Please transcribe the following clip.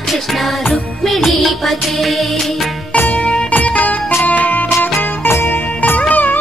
Krishna రుక్మిణీపతే.